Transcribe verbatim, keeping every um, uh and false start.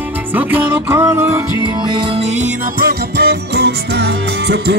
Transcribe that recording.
Só quero colo de menina, pouco a pouco conquistar seu.